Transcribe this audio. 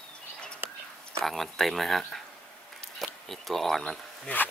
รังมันเต็มเลยฮะ นี่ตัวอ่อนมัน